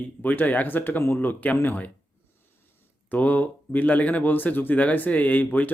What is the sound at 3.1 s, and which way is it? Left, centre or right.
A man's voice, left.